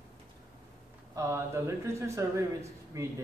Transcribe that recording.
The literature survey which we